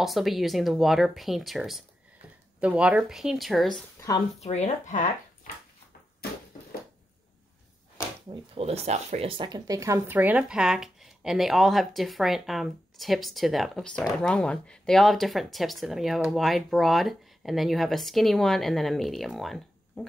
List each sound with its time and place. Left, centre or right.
0.0 s speech: centre
4.4 s speech: left
8.5 s speech: right; by 20.1 s centre